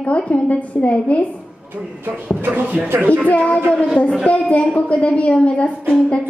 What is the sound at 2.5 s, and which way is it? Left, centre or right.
Speech, right.